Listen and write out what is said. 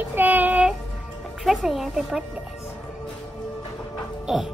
Later. But first I have to put this.